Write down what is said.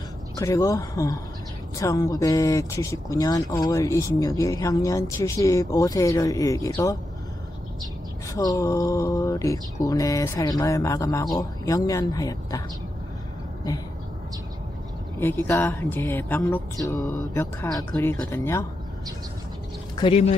그리고 1979년 5월 26일 향년 75세를 일기로 소리꾼의 삶을 마감하고 영면하였다. 네. 여기가 이제 박록주 벽화 거리거든요. 그림을